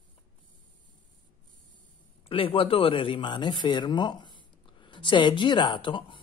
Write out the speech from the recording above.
L'equatore rimane fermo, se è girato.